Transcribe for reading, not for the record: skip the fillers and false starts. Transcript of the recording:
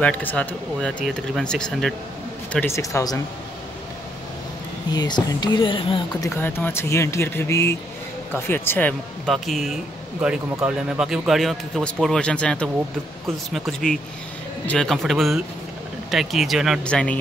VAT के साथ हो जाती है तकरीबन 636,000। ये इसका इंटीरियर है, मैं आपको दिखाता हूँ। अच्छा, ये इंटीरियर फिर भी काफ़ी अच्छा है बाकी गाड़ी के मुकाबले में। बाकी गाड़ियों क्योंकि वो स्पोर्ट वर्जन हैं तो वो बिल्कुल उसमें कुछ भी जो है कंफर्टेबल टाइप की जो है ना डिज़ाइन नहीं है।